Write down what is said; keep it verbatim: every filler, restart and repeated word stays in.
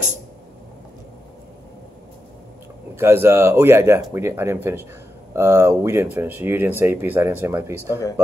Because, uh, oh yeah, yeah, we didn't. I didn't finish. Uh, we didn't finish. You didn't say your piece. I didn't say my piece. Okay. But.